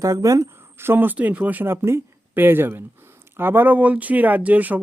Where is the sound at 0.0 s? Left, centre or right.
Right.